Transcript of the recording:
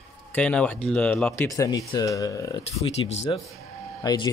كاينه واحد la pipe ثاني تفويتي بزاف، هاي تجي.